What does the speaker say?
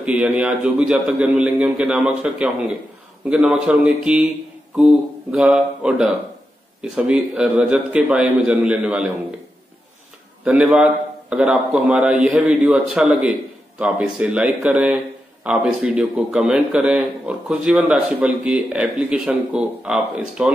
यानी आज जो भी जातक जन्म लेंगे उनके नामाक्षर क्या होंगे? उनके नामाक्षर होंगे की, कु, घ और ड। ये सभी रजत के पाए में जन्म लेने वाले होंगे। धन्यवाद। अगर आपको हमारा यह वीडियो अच्छा लगे तो आप इसे लाइक करें, आप इस वीडियो को कमेंट करें और खुश जीवन राशिफल की एप्लीकेशन को आप इंस्टॉल।